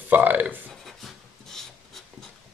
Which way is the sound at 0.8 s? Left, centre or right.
Centre.